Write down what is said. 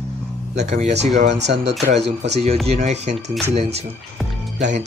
La camilla siguió avanzando a través de un pasillo lleno de gente en silencio. La gente